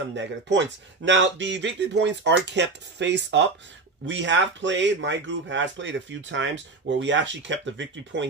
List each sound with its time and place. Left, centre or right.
0.1 s speech: right